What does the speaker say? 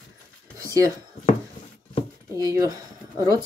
Все ее родственники.